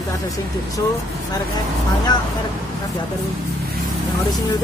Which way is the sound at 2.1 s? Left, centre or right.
Centre.